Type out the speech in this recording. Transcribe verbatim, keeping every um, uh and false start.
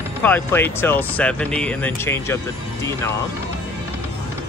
Probably play till seventy and then change up the denom.